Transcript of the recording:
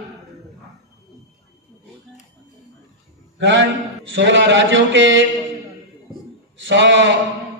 गण 16 राज्यों के 100।